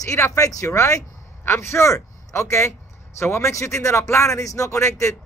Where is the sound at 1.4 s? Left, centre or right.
Left.